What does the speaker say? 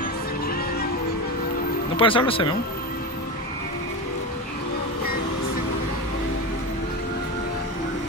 No puede hacerlo ese mismo.